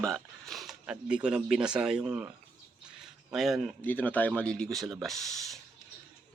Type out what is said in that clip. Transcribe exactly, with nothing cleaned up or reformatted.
At di ko na binasa yung... Ngayon, dito na tayo maliligo sa labas.